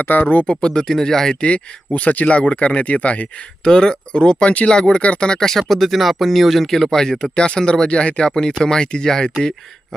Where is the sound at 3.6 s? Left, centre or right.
Centre.